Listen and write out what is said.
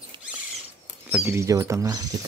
Lagi di Jawa Tengah, kita.